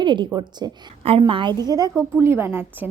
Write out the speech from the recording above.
Ready করছে। আর মা এদিকে দেখো পুলি বানাচ্ছেন।